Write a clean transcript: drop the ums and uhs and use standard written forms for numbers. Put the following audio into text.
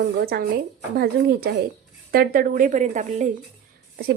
चांगले भाजून घ्यायचे आहे. तडतड उडेपर्यंत आपल्याला हे असे.